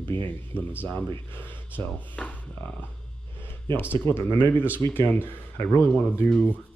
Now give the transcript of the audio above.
Being than a zombie. So, yeah, I'll stick with it. And then maybe this weekend, I really want to do